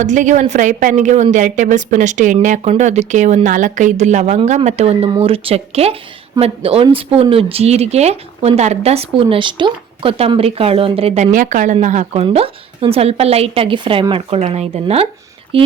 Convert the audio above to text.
ಮೊದಲಿಗೆ ಒಂದು ಫ್ರೈ ಪ್ಯಾನಿಗೆ ಒಂದು 2 ಟೇಬಲ್ ಸ್ಪೂನಷ್ಟು ಎಣ್ಣೆ ಹಾಕ್ಕೊಂಡು ಅದಕ್ಕೆ ಒಂದು 4-5 ಲವಂಗ ಮತ್ತು ಒಂದು 3 ಚಕ್ಕೆ ಮತ್ತು 1 ಸ್ಪೂನು ಜೀರಿಗೆ, ಒಂದು ಅರ್ಧ ಸ್ಪೂನಷ್ಟು ಕೊತ್ತಂಬರಿ ಕಾಳು ಅಂದರೆ ಧನಿಯಾ ಕಾಳನ್ನು ಹಾಕ್ಕೊಂಡು ಒಂದು ಸ್ವಲ್ಪ ಲೈಟಾಗಿ ಫ್ರೈ ಮಾಡ್ಕೊಳ್ಳೋಣ ಇದನ್ನು. ಈ.